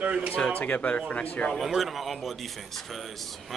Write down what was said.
to get better for next year? I'm working on my on-ball defense because when